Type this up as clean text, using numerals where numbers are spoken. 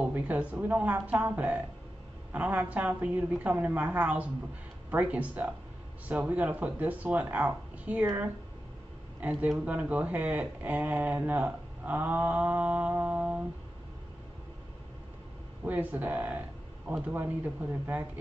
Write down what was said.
Because we don't have time for that. I don't have time for you to be coming in my house breaking stuff. So we're going to put this one out here, and then we're going to go ahead and where is it at? Or do I need to put it back